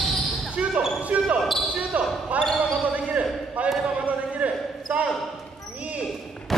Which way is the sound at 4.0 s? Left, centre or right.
Right.